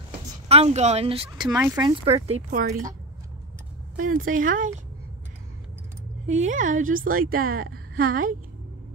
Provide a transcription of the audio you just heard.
I'm going to my friend's birthday party. Wait and say hi. Yeah, just like that. Hi.